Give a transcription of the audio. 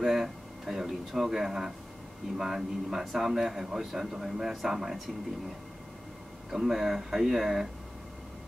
咧係由年初嘅22,000、23,000咧，係可以上到去咩31,000點嘅。咁喺。